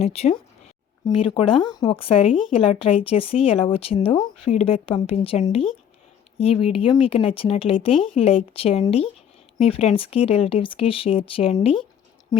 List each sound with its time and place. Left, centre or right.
0.0 s speech: left